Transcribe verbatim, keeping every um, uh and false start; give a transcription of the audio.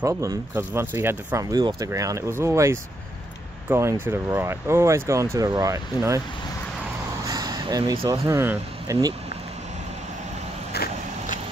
Problem, because once we had the front wheel off the ground, it was always going to the right, always going to the right, you know. And we thought, hmm, and Nick.